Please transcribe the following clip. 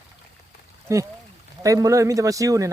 ນີ້ เต็มหมดเลย มีแต่ปลาซิวนี่นะ